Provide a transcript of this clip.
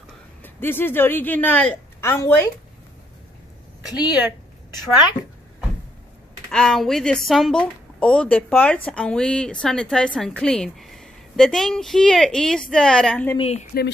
This is the original Anway clear track, and we disassemble all the parts and we sanitize and clean. The thing here is that let me.